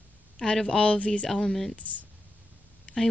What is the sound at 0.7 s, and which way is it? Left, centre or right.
Speech, left.